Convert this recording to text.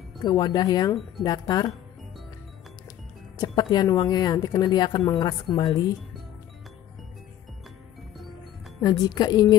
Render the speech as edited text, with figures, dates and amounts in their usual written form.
ke wadah yang datar. Cepat ya nuangnya ya, nanti karena dia akan mengeras kembali. Nah, jika ingin